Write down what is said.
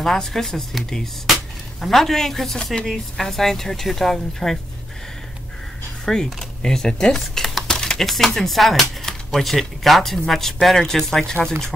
Last Christmas CDs. I'm not doing Christmas CDs as I enter 2023. Here's a disc. It's season 7, which it gotten much better, just like 2020.